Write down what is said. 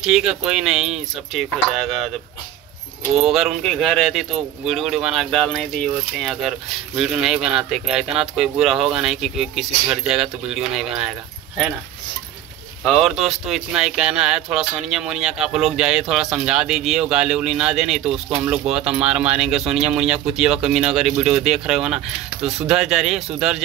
ठीक है, कोई नहीं, सब ठीक हो जाएगा। जब वो अगर उनके घर रहती तो वीडियो वीडियो बना के डाल नहीं दिए होते हैं। अगर वीडियो नहीं बनाते क्या, इतना तो कोई बुरा होगा नहीं कि कोई किसी घर जाएगा तो वीडियो नहीं बनाएगा, है ना। और दोस्तों इतना ही कहना है। थोड़ा सोनिया मोनिया का आप लोग जाइए, थोड़ा समझा दीजिए, वो गाली उली ना दे, नहीं तो उसको हम लोग बहुत मार मारेंगे। सोनिया मोनिया कुतिया कमीना अगर ये वीडियो देख रहे हो ना तो सुधर जा रे, सुधर।